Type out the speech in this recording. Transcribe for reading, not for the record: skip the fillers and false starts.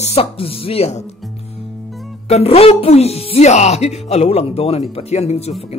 Sak zia kan ropui zia hi a lo lang dawn a ni. Pathian hming chu fakin.